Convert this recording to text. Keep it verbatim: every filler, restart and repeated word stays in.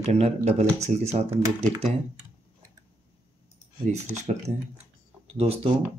Container double XL के साथ हम लोग देखते हैं, रिफ्रेश करते हैं। तो दोस्तों।